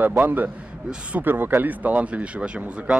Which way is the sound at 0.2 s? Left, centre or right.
Right.